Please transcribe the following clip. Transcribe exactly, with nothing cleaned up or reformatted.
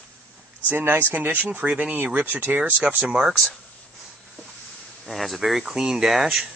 It's in nice condition, free of any rips or tears, scuffs or marks. It has a very clean dash.